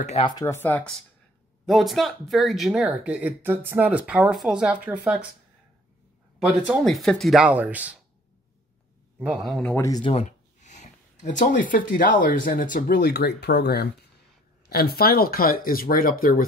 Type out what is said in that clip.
After Effects, though it's not very generic. It's not as powerful as After Effects, but it's only $50. Well, I don't know what he's doing. It's only $50, and it's a really great program. And Final Cut is right up there with